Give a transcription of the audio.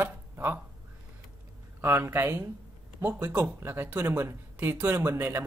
Đó. Còn cái mode cuối cùng là cái tournament, thì tournament này là.